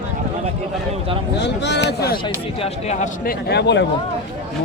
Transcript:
আপনারা এই ধরনের যারা মহিষ রাজশাহী সিটি আসলে অ্যাভেলেবল।